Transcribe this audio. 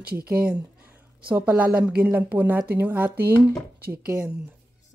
Chicken. So, palalamigin lang po natin yung ating chicken.